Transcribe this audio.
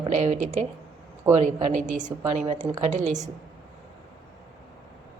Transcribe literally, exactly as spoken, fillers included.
આપણે આવી રીતે કોરી પાડી દઈશું, પાણીમાંથી કાઢી લઈશું.